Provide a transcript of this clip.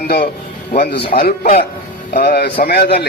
ಒಂದು ಅಲ್ಪ ಸಮಯದಲ್ಲಿ.